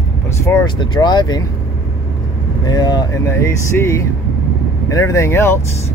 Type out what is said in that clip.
But as far as the driving and the AC and everything else,